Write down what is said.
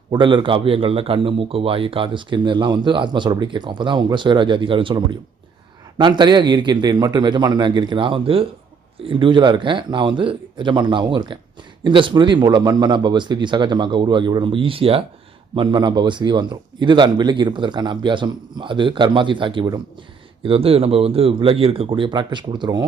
உடலில் இருக்க அவயங்கள்ல கண், மூக்கு, வாய், காது, ஸ்கின் எல்லாம் வந்து ஆத்மா சொல்றபடி கேட்கும். அப்போ தான் உங்களை சுயராஜ்ய அதிகாரின்னு சொல்ல முடியும். நான் தனியாக இருக்கின்றேன் மற்றும் எஜமானனாக இருக்கேன். நான் வந்து இண்டிவிஜுவலாக இருக்கேன், நான் வந்து எஜமானனாகவும் இருக்கேன். இந்த ஸ்மிருதி மூலம் மன்மனா பவ ஸ்திதி சகஜமாக உருவாகிவிடும். ரொம்ப ஈஸியாக மன்மனா பவ ஸ்திதி வந்துடும். இதுதான் விலகி இருப்பதற்கான அபியாசம். அது கர்மாதி தாக்கிவிடும். இது வந்து நம்ம வந்து விலகி இருக்கக்கூடிய ப்ராக்டிஸ் கொடுத்துரும்.